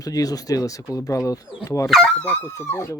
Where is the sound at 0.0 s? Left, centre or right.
Left.